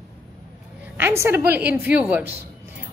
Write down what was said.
Answerable in few words.